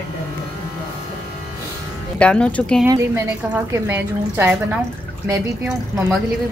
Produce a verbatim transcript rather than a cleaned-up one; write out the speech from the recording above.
Done हो चुके हैं। मैंने कहा कि मैं जो हूँ चाय बनाऊँ, मैं भी पीऊँ, मम्मा के लिए भी।